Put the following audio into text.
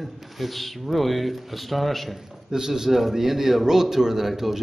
It's really astonishing. This is the India road tour that I told you.